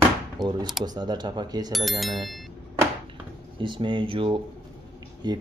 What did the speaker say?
और इसको सादा ठप्पा कैसे लगाना है। इसमें जो ये।